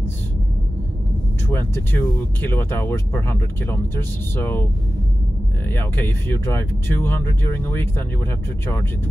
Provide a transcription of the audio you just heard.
22 kilowatt hours per 100 kilometers. So yeah, okay, if you drive 200 during a week, then you would have to charge it.